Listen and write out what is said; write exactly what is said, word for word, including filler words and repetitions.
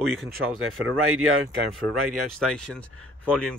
All your controls there for the radio, going through radio stations, volume.